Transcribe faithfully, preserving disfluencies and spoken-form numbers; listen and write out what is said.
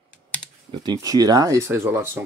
Eu tenho que tirar essa isolação.